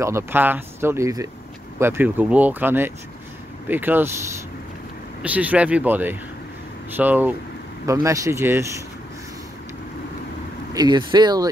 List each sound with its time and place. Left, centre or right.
0.0 s speech: centre
5.2 s speech: centre
10.7 s speech: centre